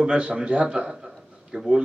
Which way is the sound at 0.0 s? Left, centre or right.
Right.